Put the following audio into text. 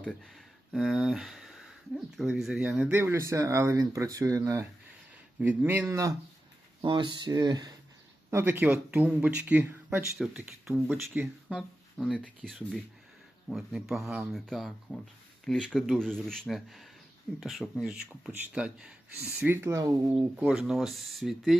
Телевізор я не дивлюся, але він працює на відмінно. Ось, ну, такі от тумбочки. Бачите, от такі тумбочки. От вони такі собі. От, непогані. Так, от. Ліжко дуже зручне. Ну, та що, книжечку почитати. Світла у кожного світильник.